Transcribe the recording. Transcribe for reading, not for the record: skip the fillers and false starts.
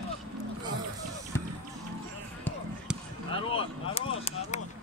Хорош, хорош, хорош.